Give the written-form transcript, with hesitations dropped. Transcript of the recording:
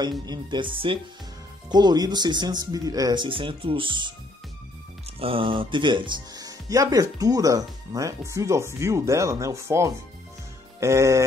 NTSC, colorido 600 TVLs. E a abertura, né, o field of view dela, né, o FOV, é